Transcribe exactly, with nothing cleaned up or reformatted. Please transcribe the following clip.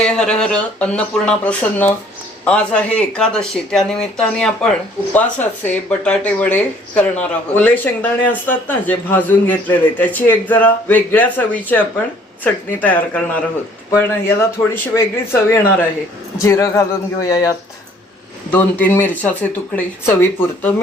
हर हर अन्नपूर्णा प्रसन्न. आज आहे एकादशी, त्यानिमित्ताने आपण उपासाचे बटाटे वडे करणार आहोत. ओले शेंगदाणे असतात ना जे भाजून घेतलेले, त्याची एक जरा वेगळ्या चवीची आपण चटणी तयार करणार आहोत, पण याला थोडीशी वेगळी चव येणार आहे. जिरं घालून घेऊया यात, दोन तीन मिरच्याचे तुकडे, चवीपुरतं.